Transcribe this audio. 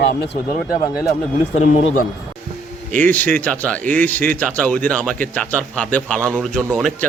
আপনি সৌদি আরবে টাকা বাঙ্গাইলে আপনি গুলিস্তানের মোড়ও যান। এই সেই চাচা, এই সেই চাচা ওই দিন আমাকে চাচার ফাঁদে ফালানোর জন্য অনেক।